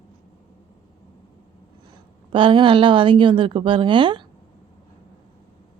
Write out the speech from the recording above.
பாருங்கள், நல்லா வதங்கி வந்திருக்கு பாருங்கள்.